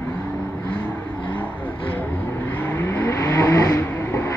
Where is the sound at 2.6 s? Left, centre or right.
Left.